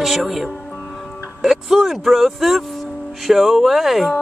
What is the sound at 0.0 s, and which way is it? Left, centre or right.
Speech, centre.